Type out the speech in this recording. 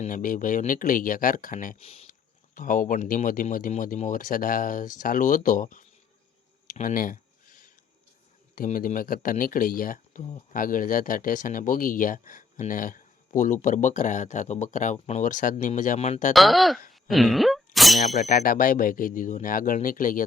અને બે ભાઈઓ નીકળી ગયા કારખાને. તો આવો પણ ધીમો ધીમો ધીમો ધીમો વરસાદ આ ચાલુ હતો અને ધીમે ધીમે કરતાં નીકળી ગયા. તો આગળ જતા સ્ટેશને પહોંચી ગયા અને પુલ ઉપર બકરા હતા, તો બકરા પણ વરસાદની મજા માણતા હતા. અને આપણે ટાટા બાય બાય કહી દીધું અને આગળ નીકળી ગયા.